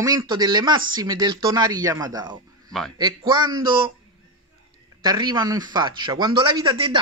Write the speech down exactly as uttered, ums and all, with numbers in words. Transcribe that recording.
Momento delle massime del Tonari Yamadao. Vai. E quando ti arrivano in faccia, quando la vita ti dà.